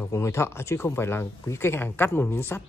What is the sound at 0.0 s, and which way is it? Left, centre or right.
A man's voice, centre.